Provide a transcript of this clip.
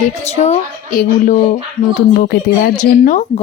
দেখছো এগুলো নতুন বউকে দেওয়ার জন্য।